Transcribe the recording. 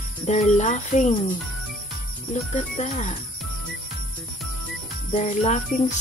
They're laughing. Look at that. They're laughing.